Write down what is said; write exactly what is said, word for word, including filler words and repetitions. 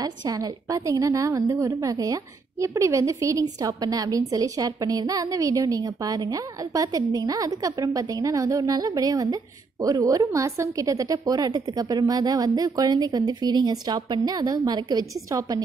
Channel. பார்த்தீங்கன்னா நான் வந்து ஒரு வகையாக எப்படி வந்து ஃபீடிங் ஸ்டாப் பண்ணேன் அப்படின்னு சொல்லி ஷேர் பண்ணியிருந்தேன். அந்த வீடியோ நீங்கள் பாருங்கள். அது பார்த்துருந்தீங்கன்னா அதுக்கப்புறம் பார்த்தீங்கன்னா நான் வந்து ஒரு நல்லபடியாக வந்து ஒரு ஒரு மாதம் கிட்டத்தட்ட போராட்டத்துக்கு அப்புறமா தான் வந்து குழந்தைக்கு வந்து ஃபீடிங்கை ஸ்டாப் பண்ணேன். அதாவது மறக்க வச்சு ஸ்டாப் பண்ணி.